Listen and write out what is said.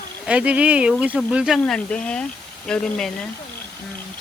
애들이 여기서 물장난도 해. 여름에는.